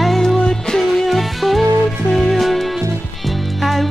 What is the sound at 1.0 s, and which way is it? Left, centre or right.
Music, centre.